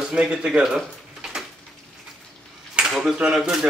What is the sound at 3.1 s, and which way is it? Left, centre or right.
Speech, centre.